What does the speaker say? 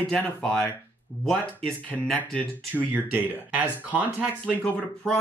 Identify what is connected to your data. As contacts link over to